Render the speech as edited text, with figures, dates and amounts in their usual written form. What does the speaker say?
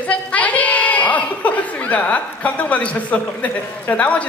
셋, 화이팅! 아, 고맙습니다. 감동받으셨어. 네. 자, 나머지.